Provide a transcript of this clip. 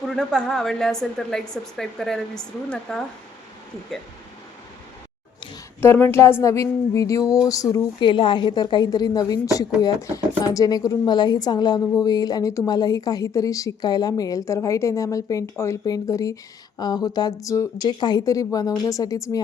पूर्ण पहा, आवडला असेल तर लाईक, सबस्क्राईब करायला विसरू नका. ठीक आहे. तर म्हटलं आज नवीन व्हिडिओ सुरू केला आहे, तर काहीतरी नवीन शिकूयात, जेणेकरून मलाही चांगला अनुभव येईल आणि तुम्हालाही काहीतरी शिकायला मिळेल. तर white enamel paint, oil paint घरी होतात, जे काहीतरी बनवण्यासाठीच मी.